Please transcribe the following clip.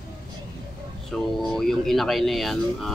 So yung inakay na yan,